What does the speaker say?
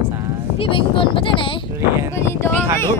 พี่เป็นคนประเทศไหน เรียน คนอินโด พานุ